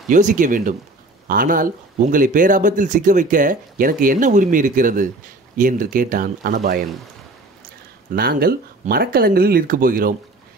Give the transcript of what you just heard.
யோசிக்க வேண்டும். ஆனால் உங்களை பேராபத்தில் சிக்க வைக்க எனக்கு என்ன உரிமை இருக்கிறது என்று கேட்டான் அனபாயன். நாங்கள் மரக்கலங்களில் இருக்கப் போகிறோம்.